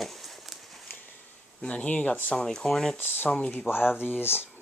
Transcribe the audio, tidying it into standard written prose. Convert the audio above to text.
And then here you got the Summer League Hornets. So many people have these.